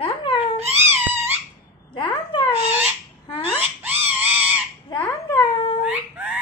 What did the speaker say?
Ram Ram Ram Ram, हाँ Ram Ram.